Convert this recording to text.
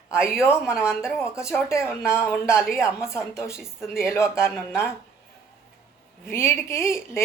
అయ్యో మనం అందరం ఒకచోటే ఉండాలి, అమ్మ సంతోషిస్తుంది ఏ లోకాన్నున్నా. వీడికి.